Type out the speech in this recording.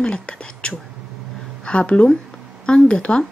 ተመለከተችው። ሀብሉም አንገቷም።